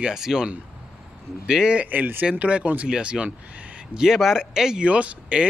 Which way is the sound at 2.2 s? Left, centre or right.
Right.